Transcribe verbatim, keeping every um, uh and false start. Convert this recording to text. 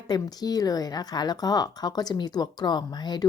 เต็มที่เลยนะคะ แล้วก็เขาก็จะมีตัวกรองมาให้ด้วย